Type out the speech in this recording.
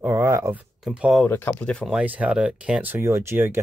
Alright, I've compiled a couple of different ways how to cancel your